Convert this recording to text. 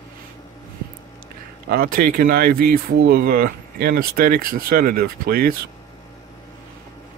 I'll take an IV full of anesthetics and sedatives, please.